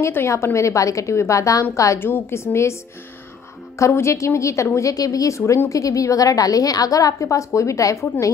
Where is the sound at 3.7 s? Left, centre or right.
Left.